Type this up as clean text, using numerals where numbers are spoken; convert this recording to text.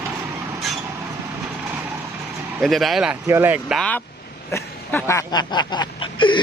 เป็นจะได้ล่ะ เที่ยวแรกดับ